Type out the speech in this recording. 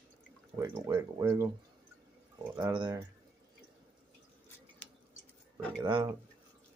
Wiggle, wiggle, wiggle. Pull it out of there. Bring it out.